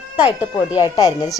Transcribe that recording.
മൊത്തമായിട്ട് പൊടിയായിട്ട് അരിഞ്ഞത്.